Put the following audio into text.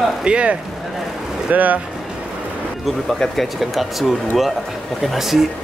Iya. Dadah. Gue beli paket kayak chicken katsu 2, pakai nasi.